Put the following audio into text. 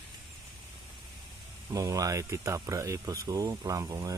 Mulai ditabraki bosku pelampungnya.